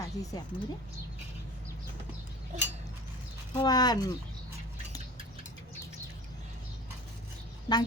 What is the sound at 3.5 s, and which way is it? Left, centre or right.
Speech, centre.